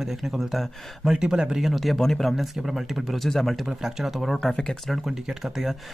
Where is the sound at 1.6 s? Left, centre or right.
Centre.